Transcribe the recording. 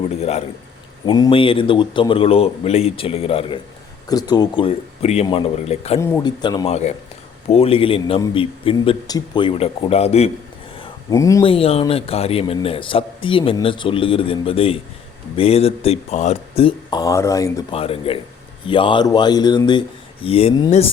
விடுகிறார்கள். உண்மை அறிந்த உத்தமர்களோ விலகிச் செல்கிறார்கள். கிறிஸ்துவுக்குள் பிரியமானவர்களை, கண்மூடித்தனமாக போலிகளை நம்பி பின்பற்றி போய்விடக்கூடாது. உண்மையான காரியம் என்ன, சத்தியம் என்ன சொல்லுகிறது என்பதை வேதத்தை பார்த்து ஆராய்ந்து பாருங்கள். யார் வாயிலிருந்து என்ன